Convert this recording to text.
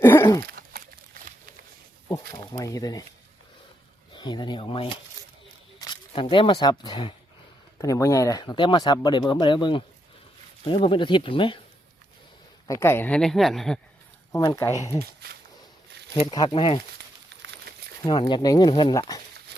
โอ้ ออกใหม่อยู่ตัวนี้ นี่ตัวนี้ออกใหม่ ตั้งแต่มาสับ ตัวนี้บ่ใหญ่เลย ตั้งแต่มาสับบ่ได้เบิ่ง บ่ได้เบิ่ง บ่ได้เบิ่งเป็นอาทิตย์เห็นไหม ไก่ๆ ให้ในเฮือน เพราะมันไก่ เฮ็ดคักแน่ ย้อนอยากได้เงินเพิ่นละ